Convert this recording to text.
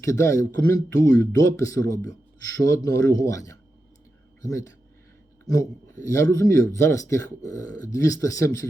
Кидаю, коментую, дописи роблю. Жодного реагування. Розумієте? Ну, я розумію, зараз тих 270.